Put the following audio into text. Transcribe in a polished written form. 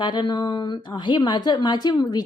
कारण हे माझे.